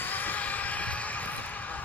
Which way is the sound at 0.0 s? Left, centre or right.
Left.